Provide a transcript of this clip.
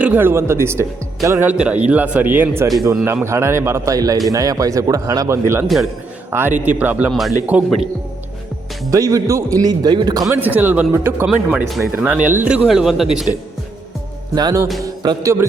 ಎಲ್ರಿಗೂ ಹೇಳುವಂಥದ್ದು ಇಷ್ಟೇ. ಕೆಲವ್ರು ಹೇಳ್ತೀರಾ, ಇಲ್ಲ ಸರ್, ಏನು ಸರ್ ಇದು, ನಮ್ಗೆ ಹಣನೇ ಬರ್ತಾ ಇಲ್ಲ, ಇಲ್ಲಿ ನಯ ಪೈಸೆ ಕೂಡ ಹಣ ಬಂದಿಲ್ಲ ಅಂತ ಹೇಳ್ತೀರಿ. ಆ ರೀತಿ ಪ್ರಾಬ್ಲಮ್ ಮಾಡ್ಲಿಕ್ಕೆ ಹೋಗ್ಬೇಡಿ. ದಯವಿಟ್ಟು ಇಲ್ಲಿ ದಯವಿಟ್ಟು ಕಮೆಂಟ್ ಸೆಕ್ಷನಲ್ಲಿ ಬಂದುಬಿಟ್ಟು ಕಮೆಂಟ್ ಮಾಡಿ ಸ್ನೇಹಿತರೆ. ನಾನು ಎಲ್ರಿಗೂ ಹೇಳುವಂಥದ್ದು ಇಷ್ಟೇ. ನಾನು ಪ್ರತಿಯೊಬ್ಬರಿಗೂ.